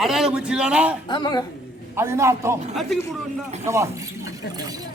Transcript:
அடையாள பூச்சி இல்லைன்னா ஆமாங்க. அது என்ன அர்த்தம்? அடிச்சுக்கு போடுவோம். இங்க வா.